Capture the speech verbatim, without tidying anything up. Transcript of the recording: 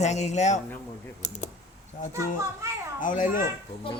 แต่งอีกแล้ว น้ำมนต์ให้ผมหน่อย สาธุเอาอะไรลูก ผม